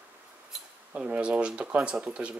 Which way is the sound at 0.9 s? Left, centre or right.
Centre.